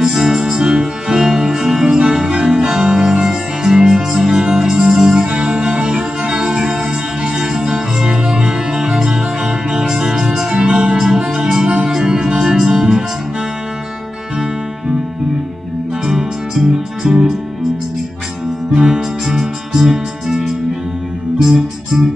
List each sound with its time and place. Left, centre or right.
0.0 s music: centre
11.0 s music: centre
17.0 s music: centre
18.7 s music: centre